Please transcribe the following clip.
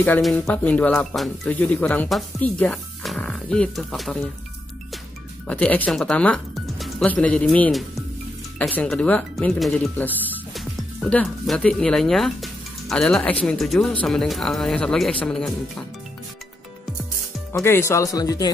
Kali min 4 min 28. 7 dikurang 4 3. Nah, gitu faktornya. Berarti X yang pertama plus pindah jadi min. X yang kedua min pindah jadi plus. Udah, berarti nilainya adalah X min 7 sama dengan yang satu lagi X sama dengan 4. Oke, soal selanjutnya.